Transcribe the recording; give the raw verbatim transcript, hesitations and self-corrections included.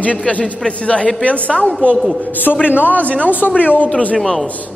Acredito que a gente precisa repensar um pouco sobre nós e não sobre outros irmãos.